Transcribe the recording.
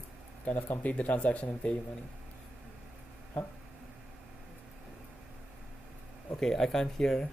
kind of complete the transaction and pay you money. Huh? Okay, I can't hear.